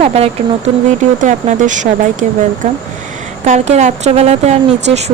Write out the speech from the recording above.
আবার একটা নতুন ভিডিওতে আপনাদের সবাইকে welcome. কালকে রাত্রেবেলাতে আর নিচে।